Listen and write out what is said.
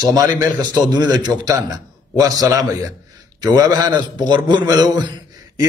Soomaali meel kastoo dunida joogtaanna waa salaamaya. Jawaabahana Boqor Buur Madow.